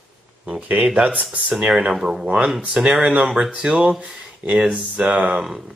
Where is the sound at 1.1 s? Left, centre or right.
Right.